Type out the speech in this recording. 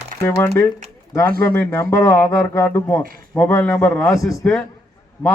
ఇవ్వండి. దాంట్లో మీ number, Aadhaar card, mobile number రాసిస్తే మా.